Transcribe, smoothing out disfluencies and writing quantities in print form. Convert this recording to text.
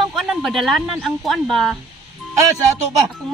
Ang kuanan ba dalanan ang kuan ba? Ah, sa ato pa. Akong.